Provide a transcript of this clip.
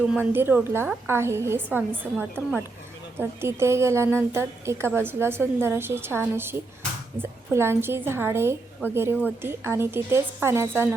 मंदिर रोडला आहे हे स्वामी समर्थ मठ. तर तिथे गेल्यानंतर एका बाजूला सुंदर अशी छान अशी फुलांची झाडे वगैरे होती आणि तिथेच पाण्याचा.